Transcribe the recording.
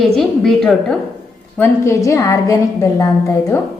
KG beetroot, 1 KG organic ಬೆಲ್ಲ ಅಂತ ಇದು.